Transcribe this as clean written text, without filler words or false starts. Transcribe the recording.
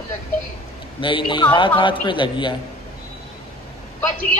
नहीं नहीं, हाथ हाथ पे लगी है। बच गया।